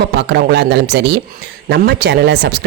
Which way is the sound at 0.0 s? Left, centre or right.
Right.